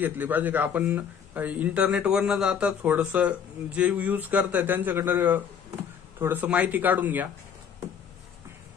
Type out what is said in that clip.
घेतली पाहिजे का आपण इंटरनेटवरनं जाता थोडंसं जे यूज करताय त्यांच्याकडनं थोडंसं माहिती काढून घ्या.